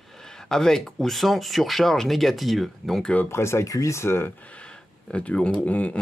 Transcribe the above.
Avec ou sans surcharge négative. Donc presse à cuisse, on